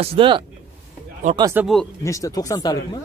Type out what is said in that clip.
Orqasida bu nechta, 90 talikmi?